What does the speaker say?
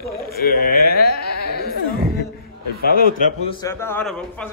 É. Ele falou, o trampo do céu é da hora, vamos fazer.